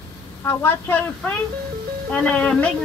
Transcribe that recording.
I wash cherry free and make.